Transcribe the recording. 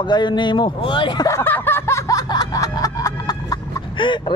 Pag-ayon nimo.